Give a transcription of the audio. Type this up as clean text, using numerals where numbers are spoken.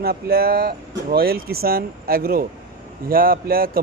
आपल्या रॉयल किसान ॲग्रो ह्या आपल्या.